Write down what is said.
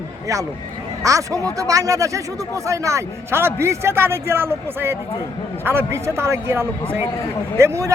এই আলো। আর সমস্ত বাংলাদেশে শুধু পোষায় নাই, সারা বিশ্বে তারেক জিয়ার আলো পোষাইয়ে দিচ্ছে, সারা বিশ্বে তারেক জিয়ার আলো পোষাইয়ে দিচ্ছে। এই।